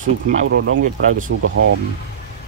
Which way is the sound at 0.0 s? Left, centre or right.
Right.